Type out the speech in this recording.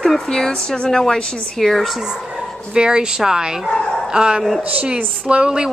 Confused. She doesn't know why she's here. She's very shy. She's slowly